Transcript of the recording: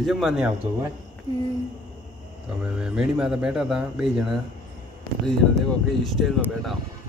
जमवा नहीं आवतो भाई। तो मैं मेड़ी माथे बैठा था, बे जणा, बे जणा देखो कई स्टाइल में बैठा हो।